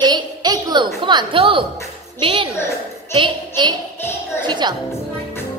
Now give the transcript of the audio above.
Igloo. Come on, two. Bin. I, teacher.